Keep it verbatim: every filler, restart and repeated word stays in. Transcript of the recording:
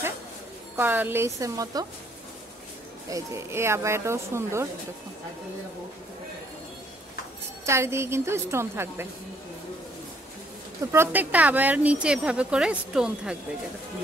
লেসের মতো। এই যে এই আবায়াটাও সুন্দর, দেখুন চারিদিকে কিন্তু স্টোন থাকবে। তো প্রত্যেকটা আবায়ার নিচে এভাবে করে স্টোন থাকবে।